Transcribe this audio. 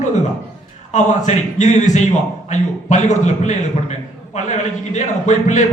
சொல்வதுதான். அவன் சரி இது இது செய்வோம், ஐயோ பள்ளிக்கூடத்துல பிள்ளை எழுப்பணுமே, பல்ல விளக்கிக்கிட்டே நம்ம போய் பிள்ளை.